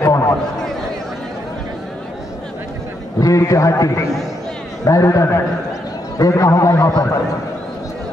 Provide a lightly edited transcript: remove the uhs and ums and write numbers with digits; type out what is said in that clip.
रीढ़ की हड्डी मेरुदंड देखना होगा यहाँ पर।